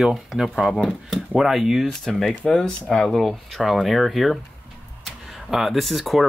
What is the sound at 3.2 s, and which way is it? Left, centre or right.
Speech, centre.